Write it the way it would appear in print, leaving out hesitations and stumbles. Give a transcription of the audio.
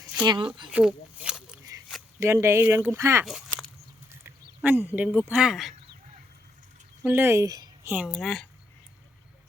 แห้งปลูก เดือนใดเดือนกุมภา มันเดือนกุมภา มันเลยแห้งนะ